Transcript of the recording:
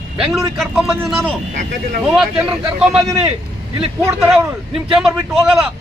ಬೆಂಗಳೂರಿಗೆ ಕರ್ಕೊಂಡ್ ಬಂದಿದ್ದೀನಿ ನಾನು. 30 ಜನರನ್ನ ಕರ್ಕೊಂಡ್ ಬಂದಿನಿ. ಇಲ್ಲಿ ಕೂಡ್ತಾರೆ ಅವರು, ನಿಮ್ ಚೇಂಬರ್ ಬಿಟ್ಟು ಹೋಗಲ್ಲ.